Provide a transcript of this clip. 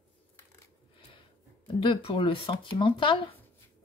2 pour le sentimental.